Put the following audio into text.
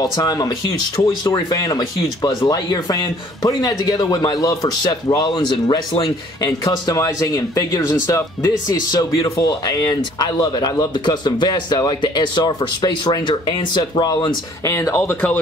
All time. I'm a huge Toy Story fan. I'm a huge Buzz Lightyear fan. Putting that together with my love for Seth Rollins and wrestling and customizing and figures and stuff, this is so beautiful, and I love it. I love the custom vest. I like the SR for Space Ranger and Seth Rollins, and all the colors.